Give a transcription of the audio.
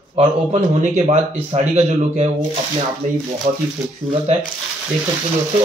और ओपन होने के बाद इस साड़ी का जो लुक है वो अपने आप में ही बहुत ही खूबसूरत है, देख सकते हैं दोस्तों।